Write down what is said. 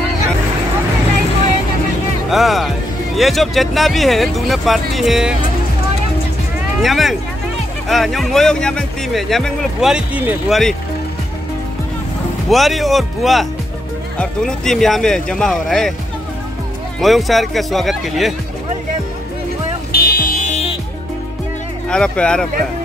हाँ, ये सब जितना भी है, दोनों पार्टी है। Nyameng. हाँ, Moyong Nyameng team है। Nyameng मतलब बुआरी टीम है, बुआरी। बुआरी और बुआ, और दोनों टीम यहाँ में जमा हो रहा है मोयोंग सर के स्वागत के लिए। Aropé, aropé.